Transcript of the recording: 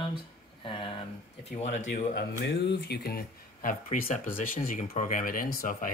If you want to do a move, you can have preset positions. You can program it in. So if I